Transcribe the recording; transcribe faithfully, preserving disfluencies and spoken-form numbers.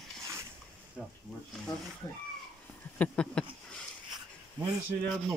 Всё, больше не надо. Мы решили одну.